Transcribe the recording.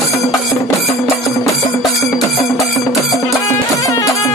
(no speech)